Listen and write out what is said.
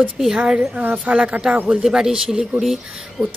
Cooch Behar, Falakata, Haldibari, Siliguri,